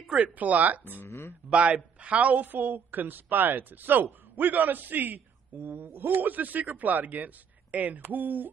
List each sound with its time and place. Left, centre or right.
0.1 s speech: right
1.0 s speech: left
1.5 s a woman's voice: right